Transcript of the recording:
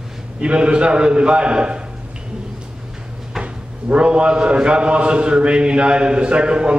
Even if it's not really divided. God wants us to remain united. The second one